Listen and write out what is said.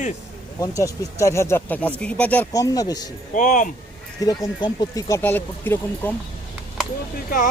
50 piece 4000 টাকা। আজকে কি বাজার কম না বেশি? কম। কিরকম কম? প্রতি কাটালে কিরকম কম? প্রতি।